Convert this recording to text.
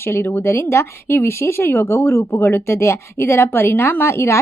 ರಾಶಿಯಲ್ಲಿರುವುದರಿಂದ ಈ ವಿಶೇಷ ಯೋಗವು ರೂಪುಗೊಳ್ಳುತ್ತದೆ. ಇದರ ಪರಿಣಾಮ ಈ